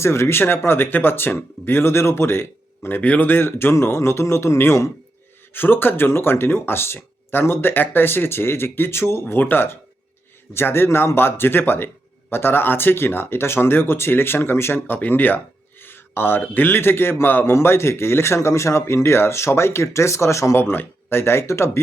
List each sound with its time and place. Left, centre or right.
0.0 s speech: left
3.0 s a man's voice: left
5.5 s speech: left
9.2 s a man's voice: left
20.6 s a man's voice: left